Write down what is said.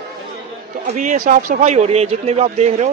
तो अभी ये साफ़ सफाई हो रही है, जितने भी आप देख रहे हो।